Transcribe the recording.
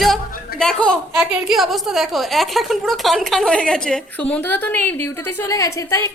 দেখো একের কি অবস্থা, দেখো এক এখন পুরো খান খান হয়ে গেছে। সুমন্তদা তো নেই, ডিউটিতে চলে গেছে, তাই।